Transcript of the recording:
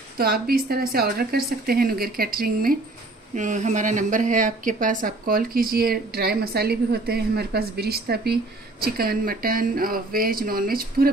तो आप भी इस तरह से ऑर्डर कर सकते हैं नुगेर कैटरिंग में। हमारा नंबर है आपके पास, आप कॉल कीजिए। ड्राई मसाले भी होते हैं हमारे पास, बिरिश्ता भी, chicken, mutton, veg, non veg पूरे।